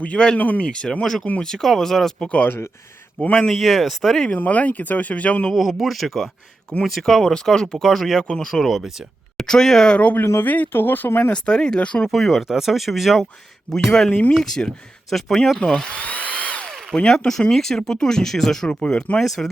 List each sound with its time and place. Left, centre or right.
0.0 s speech: centre
0.7 s speech: centre
3.5 s speech: centre
4.4 s speech: left
5.5 s speech: centre
10.0 s speech: left
11.3 s speech: centre
12.0 s speech: centre
14.1 s speech: left
14.3 s speech: centre
15.7 s drill: centre
17.0 s speech: centre